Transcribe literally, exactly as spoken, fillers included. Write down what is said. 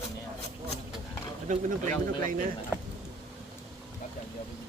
ไม่ต้องไม่ต้องเกรงไม่ต้องเกรงนะ รับอย่างเดียวเป็น